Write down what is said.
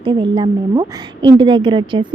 వెళ్ళాం మేము. ఇంటి దగ్గర వచ్చేసి.